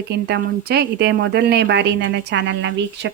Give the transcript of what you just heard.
ಅದಕ್ಕಿಂತ ಮುಂಚೆ ಇದೇ ಮೊದಲನೇ ಬಾರಿ ನನ್ನ ಚಾನಲ್ನ ವೀಕ್ಷಕ.